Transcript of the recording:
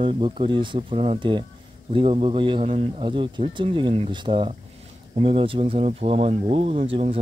먹거리 스프는 한때 우리가 먹어야 하는 아주 결정적인 것이다. 오메가 지방산을 포함한 모든 지방산.